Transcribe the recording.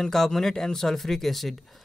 Carbonate and sulfuric acid.